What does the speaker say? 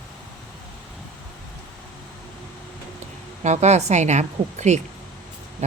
เราก็ใส่น้ำคลุกคลิก